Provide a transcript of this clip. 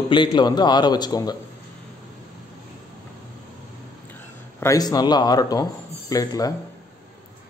பிளேட்டில் வந்து ஆற வச்சுக்கோங்க. ரைஸ் நல்லா ஆறட்டும் பிளேட்டில்.